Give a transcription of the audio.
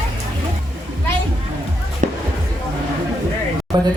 บรรยากา